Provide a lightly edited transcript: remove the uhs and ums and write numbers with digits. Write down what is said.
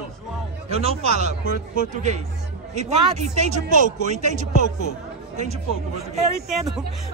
Eu não falo português. Entende pouco, entende pouco. Entende pouco português. Eu entendo.